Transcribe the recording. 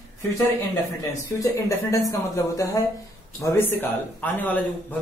Future indefinite tense. Future indefinite tense का मतलब होता है भविष्य काल, आने वाला जो।